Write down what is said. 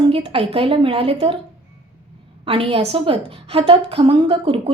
संगीत ऐकायला मिळाले तर? आणि यासोबत हातात खमंग कुरकुरीत.